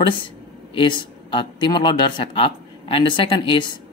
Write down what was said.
First is a tModLoader setup, and the second is